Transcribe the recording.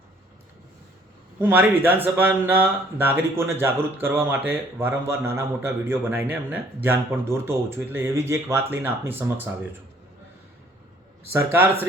હું મારી વિધાનસભાના નાગરિકોને જાગૃત કરવા માટે વારંવાર નાના મોટા વિડીયો બનાવીને એમને ધ્યાન પણ દોરતો હોઉં છું, એટલે એવી જ એક વાત લઈને આપની સમક્ષ આવ્યો છું. સરકારશ્રી.